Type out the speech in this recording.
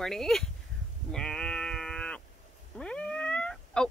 Morning. Oh,